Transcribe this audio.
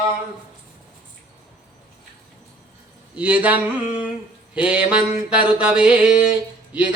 ఇదం హేమంత ఋతవే.